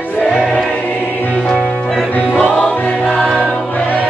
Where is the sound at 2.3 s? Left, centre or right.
Left.